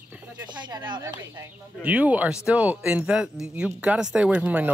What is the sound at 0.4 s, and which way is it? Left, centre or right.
Speech, centre.